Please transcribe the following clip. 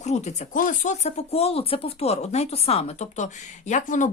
Крутиться. Колесо — це по колу, це повтор, одне й то саме. Тобто, як воно